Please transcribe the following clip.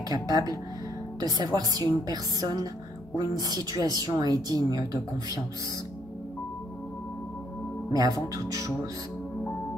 Capable de savoir si une personne ou une situation est digne de confiance. Mais avant toute chose,